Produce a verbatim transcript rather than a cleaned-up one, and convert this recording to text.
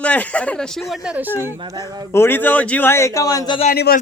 अरे रशी वड ना रशी. होडीचा जीव आहे एका माणसाचा आणि बस.